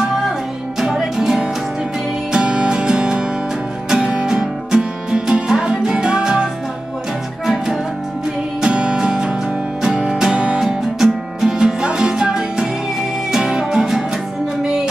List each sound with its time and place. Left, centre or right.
0.7 s music: centre
2.3 s music: centre